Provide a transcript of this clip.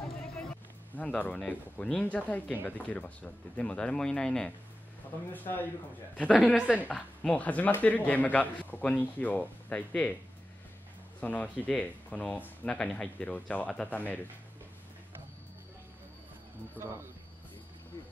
なんだろうね、ここ忍者体験ができる場所だって。でも誰もいないね。畳の下いるかもしれない。畳の下に、あ、もう始まってるゲームが。ここに火を焚いて、その火でこの中に入ってるお茶を温める。本当だ。